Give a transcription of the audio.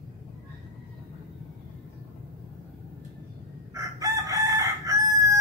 (no speech)